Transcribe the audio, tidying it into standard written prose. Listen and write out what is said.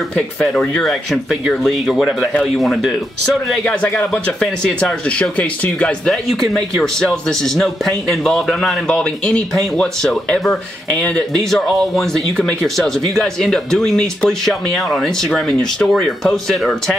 Pickfed or your action figure league or whatever the hell you want to do. So today, guys, I got a bunch of fantasy attires to showcase to you guys that you can make yourselves. This is no paint involved. I'm not involving any paint whatsoever, and these are all ones that you can make yourselves. If you guys end up doing these, please shout me out on Instagram in your story or post it or tag